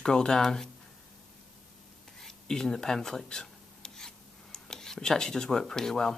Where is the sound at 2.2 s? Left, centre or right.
Centre.